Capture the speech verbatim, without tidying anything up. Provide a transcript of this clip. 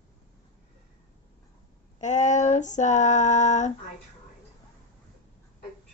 Elsa. I tried. I.